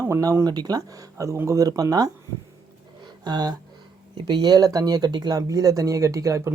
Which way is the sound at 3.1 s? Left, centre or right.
Right.